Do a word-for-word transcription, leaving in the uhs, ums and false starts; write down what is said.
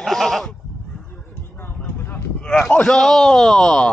어서.